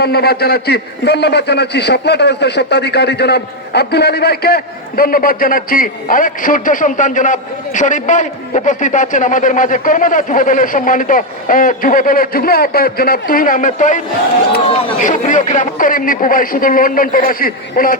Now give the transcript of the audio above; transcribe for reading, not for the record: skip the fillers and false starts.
ধন্যবাদ জানাচ্ছি। ধন্যবাদ জানাচ্ছি স্বপ্ন ট্রাভেলসের স্বত্বাধিকারী জনাব আব্দুল আলী ভাইকে। ধন্যবাদ জানাচ্ছি আরেক সূর্য সন্তান জনাব শরীফ ভাই উপস্থিত আছেন আমাদের মাঝে। কর্মদা যুবদলের সম্মানিত যুবদলের যুগ্ম আহ্বায়ক জনাব তুহিন আহমেদ তৈব, সুপ্রিয় ক্রীড়া করিম নিপু ভাই শুধু লন্ডন প্রবাসী, ওনার।